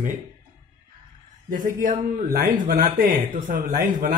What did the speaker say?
में जैसे कि हम लाइंस बनाते हैं तो सब लाइंस बना।